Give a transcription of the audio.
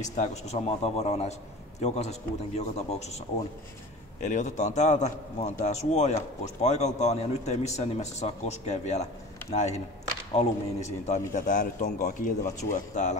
Mistään, koska samaa tavaraa näissä jokaisessa kuitenkin joka tapauksessa on. Eli otetaan täältä vaan tää suoja pois paikaltaan ja nyt ei missään nimessä saa koskea vielä näihin alumiinisiin tai mitä tää nyt onkaan, kiiltävät suojat täällä.